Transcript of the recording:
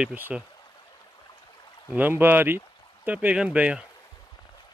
Aí, pessoal. Lambari tá pegando bem, ó.